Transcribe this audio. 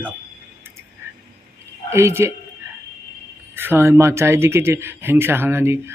এই যে চারিদিকে যে হিংসা হানাহানি।